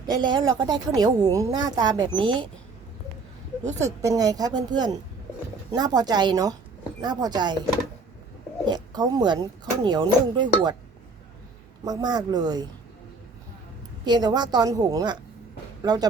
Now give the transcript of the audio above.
ได้แล้วเราก็ได้ข้าวเหนียวหุงหน้าตาแบบนี้ รู้สึกเป็นไงคะเพื่อนๆ น่าพอใจเนาะน่าพอใจ เนี่ยเขาเหมือนข้าวเหนียวนึ่งด้วยหวด มากๆเลย เพียงแต่ว่าตอนหุงอ่ะ เราจะ